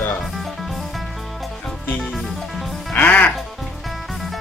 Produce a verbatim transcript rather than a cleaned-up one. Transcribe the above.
ก็ น้ำจิ้ม อ่า